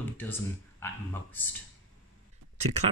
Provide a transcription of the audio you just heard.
Of dozen at most. To